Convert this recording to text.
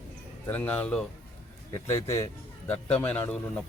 తెలంగాణలో ఎట్లయితే దట్టమైన అడవులు ఉన్న